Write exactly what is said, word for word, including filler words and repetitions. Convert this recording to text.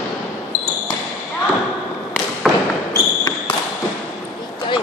教练。